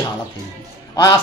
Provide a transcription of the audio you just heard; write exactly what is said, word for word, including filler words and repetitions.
हालत है। और।